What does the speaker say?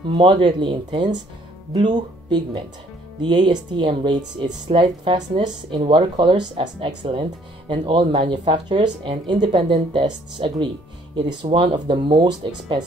Moderately intense blue pigment. The ASTM rates its lightfastness in watercolors as excellent, and all manufacturers and independent tests agree. It is one of the most expensive.